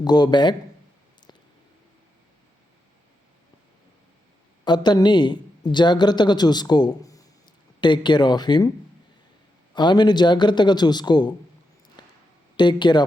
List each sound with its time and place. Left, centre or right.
0.0 s a man's voice: centre
4.6 s a man's voice: centre
9.7 s a man's voice: centre
12.0 s a sound: centre
12.5 s a man's voice: centre